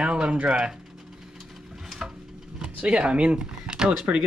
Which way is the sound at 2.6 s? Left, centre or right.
Right.